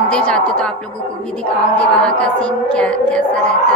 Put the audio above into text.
मंदिर जाती हूँ तो आप लोगों को भी दिखाऊंगी वहाँ का सीन क्या कैसा रहता है।